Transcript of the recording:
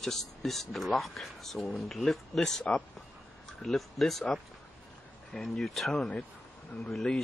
Just this is the lock. So when you lift this up, and you turn it and release.